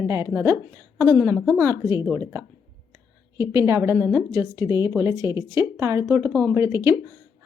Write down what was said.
ഉണ്ടായിരുന്നത്. അതൊന്ന് നമുക്ക് മാർക്ക് ചെയ്ത് കൊടുക്കാം. ഹിപ്പിന്റെ അവിടെ നിന്നും ജസ്റ്റ് ഇതേപോലെ ചെരിച്ച് താഴത്തോട്ട് പോകുമ്പോഴത്തേക്കും.